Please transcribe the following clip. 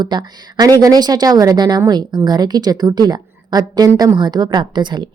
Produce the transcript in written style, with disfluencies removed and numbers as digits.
होता आणि गणेशाच्या वरदानामुळे अंगारकी चतुर्थीला अत्यंत महत्त्व प्राप्त झाले.